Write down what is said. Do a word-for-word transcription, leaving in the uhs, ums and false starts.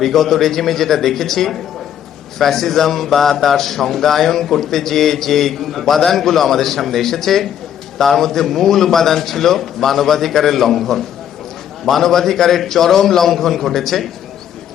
বিগত রেজিমে যেটা দেখেছি, ফ্যাসিজম বা তার সংজ্ঞায়ন করতে যেয়ে যে উপাদানগুলো আমাদের সামনে এসেছে, তার মধ্যে মূল উপাদান ছিল মানবাধিকারের লঙ্ঘন। মানবাধিকারের চরম লঙ্ঘন ঘটেছে।